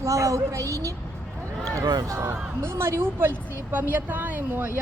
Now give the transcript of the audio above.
Слава Україні! Героям слава! Ми, маріупольці, пам'ятаємо,